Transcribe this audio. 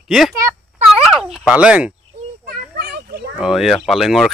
কি? পালেং। অঁ, এয়া পালেঙৰ।